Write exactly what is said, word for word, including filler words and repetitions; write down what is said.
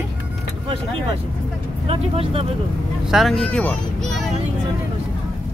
खस्यो के खस्यो? लट्ठी खस्यो तपाईँको। सारङ्गी के भयो? सारङ्गी लट्ठी खस्यो।